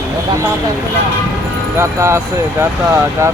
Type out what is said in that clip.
গাতা আছে, গাতা।